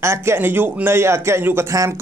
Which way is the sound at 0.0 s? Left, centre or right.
Right.